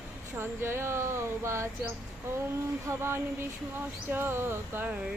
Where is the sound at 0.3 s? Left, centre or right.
Right.